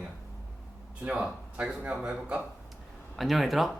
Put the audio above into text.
준영아, 자기소개 한번 해볼까? 안녕 얘들아.